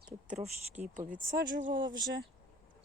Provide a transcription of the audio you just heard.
Тут трошечки і повідсаджувала вже.